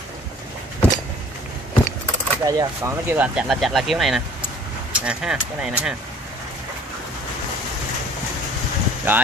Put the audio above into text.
Ok chưa? Còn nó kêu là chặt là kiểu này nè. À ha, cái này nè ha. Rồi.